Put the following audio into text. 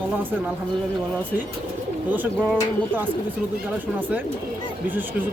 ভালো আছেন? আলহামদুলিল্লাহ, আমি ভালো আছি। তো দর্শক, বরাবরের মতো আজকে কিছু নতুন কালেকশন আছে, বিশেষ কিছু।